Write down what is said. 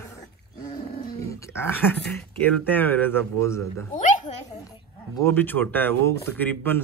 खेलते हैं मेरे साथ बहुत ज्यादा। वो भी छोटा है, वो तकरीबन।